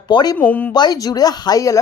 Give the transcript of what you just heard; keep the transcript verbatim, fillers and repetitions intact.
পরই মুম্বাই জুড়ে high alert.